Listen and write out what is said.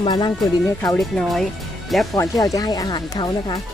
มานั่งพรวนดินให้เขาเล็กน้อย แล้วก่อนที่เราจะให้อาหารเขานะคะ